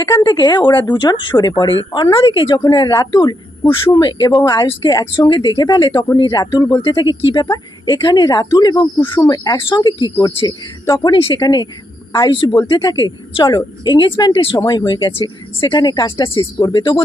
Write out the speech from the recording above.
এখান থেকে ওরা দুজন সরে পড়ে। অন্যদিকে যখন রাতুল কুসুম এবং আয়ুষকে একসঙ্গে দেখে ফেলে, তখনই রাতুল বলতে থাকে, কি ব্যাপার, এখানে রাতুল এবং কুসুম একসঙ্গে কি করছে? তখনই সেখানে আয়ুষ বলতে থাকে, চলো এঙ্গেজমেন্টের সময় হয়ে গেছে, সেখানে কাজটা শেষ করবে। তো।